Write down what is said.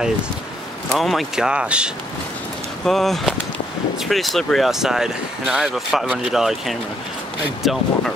Oh my gosh. Oh, it's pretty slippery outside, and I have a $500 camera. I don't want to